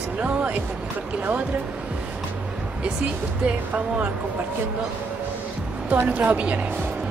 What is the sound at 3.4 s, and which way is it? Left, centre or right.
Speech, right.